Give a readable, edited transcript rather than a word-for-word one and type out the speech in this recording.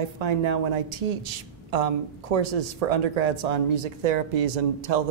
I find now when I teach courses for undergrads on music therapies and tell